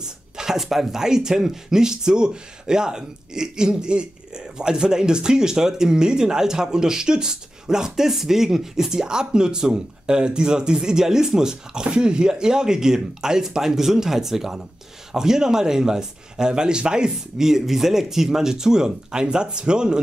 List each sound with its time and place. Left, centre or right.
0.4 s speech: centre